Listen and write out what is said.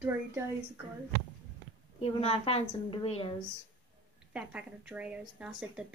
3 days ago. Even though I found some Doritos. Found a packet of Doritos, and I said the